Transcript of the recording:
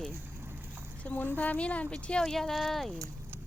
สมุนพามิลานไปเที่ยวเยอะเลย